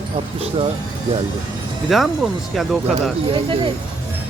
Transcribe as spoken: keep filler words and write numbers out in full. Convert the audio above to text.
altmış lira geldi. Bir daha mı bonus geldi o kadar? Geldi, geldi. Evet evet.